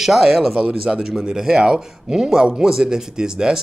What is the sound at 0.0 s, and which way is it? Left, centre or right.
Speech, centre.